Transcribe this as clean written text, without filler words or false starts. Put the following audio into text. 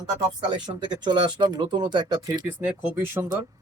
Tops collection থেকে চলে আসলাম নতুন নতুন একটা থ্রি পিস নিয়ে, খুবই সুন্দর।